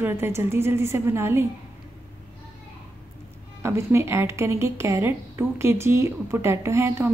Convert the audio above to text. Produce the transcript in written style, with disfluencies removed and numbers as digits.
है जल्दी जल्दी से बना लें। अब इसमें ऐड करेंगे carat. 2 kg potato हैं तो हम।